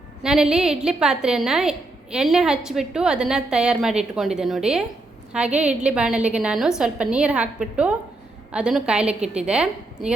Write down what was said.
ನಾನಿಲ್ಲಿ ಇಡ್ಲಿ ಪಾತ್ರೆಯನ್ನು ಎಣ್ಣೆ ಹಚ್ಚಿಬಿಟ್ಟು ಅದನ್ನು ತಯಾರು ಮಾಡಿ ಇಟ್ಕೊಂಡಿದ್ದೆ ನೋಡಿ. ಹಾಗೆ ಇಡ್ಲಿ ಬಾಣಲಿಗೆ ನಾನು ಸ್ವಲ್ಪ ನೀರು ಹಾಕಿಬಿಟ್ಟು ಅದನ್ನು ಕಾಯ್ಲಿಕ್ಕಿಟ್ಟಿದ್ದೆ. ಈಗ.